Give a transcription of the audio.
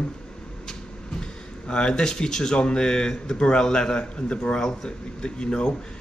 This features on the Burrell leather and the Burrell that you know.